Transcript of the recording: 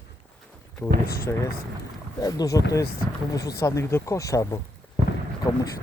Tu jeszcze jest. Dużo to jest powyrzucanych do kosza, bo komuś.